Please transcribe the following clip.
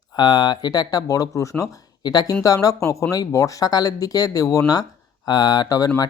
এটা একটা বড় প্রশ্ন। এটা কিন্তু আমরা কখনোই বর্ষাকালের দিকে দেবো না টবের মাটি।